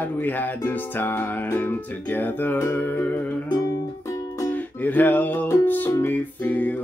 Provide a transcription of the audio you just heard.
We had this time together. It helps me feel.